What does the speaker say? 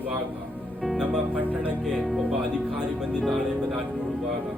ನಮ್ಮ ಪಟ್ಟಣಕ್ಕೆ ಒಬ್ಬ ಅಧಿಕಾರಿ ಬಂದಿದ್ದಾನೆ ಎಂಬುದಾಗಿ ನೋಡುವಾಗ.